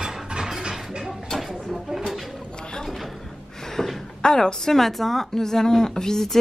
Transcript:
Alors ce matin, nous allons visiter